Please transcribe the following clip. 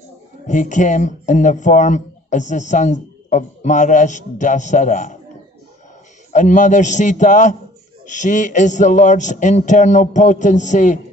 He came in the form as the son of Maharaj Dasarath. And Mother Sita, she is the Lord's internal potency.